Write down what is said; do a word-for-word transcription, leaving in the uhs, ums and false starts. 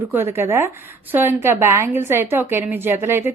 ఊరుకోదు కదా. సో ఇంకా బ్యాంగిల్స్ అయితే ఒక ఎనిమిది జతలు అయితే.